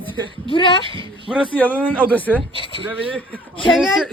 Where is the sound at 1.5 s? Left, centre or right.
Centre.